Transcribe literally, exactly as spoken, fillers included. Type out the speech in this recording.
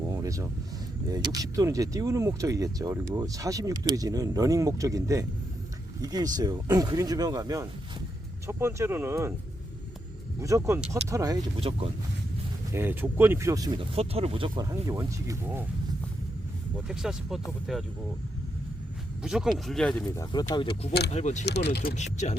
그래서 예, 육십 도는 이제 띄우는 목적이겠죠. 그리고 사십육 도 웨지는 러닝 목적인데 이게 있어요. 그린 주변 가면 첫 번째로는 무조건 퍼터를 해야죠. 무조건. 예, 조건이 필요 없습니다. 퍼터를 무조건 하는 게 원칙이고, 뭐 텍사스 퍼터부터 해가지고 무조건 굴려야 됩니다. 그렇다고 이제 구 번, 팔 번, 칠 번은 좀 쉽지 않아요.